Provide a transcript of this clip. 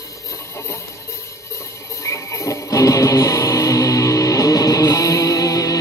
(no speech)